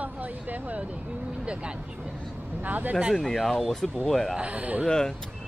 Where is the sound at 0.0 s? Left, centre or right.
Right.